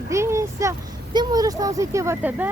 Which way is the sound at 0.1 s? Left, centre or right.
Centre.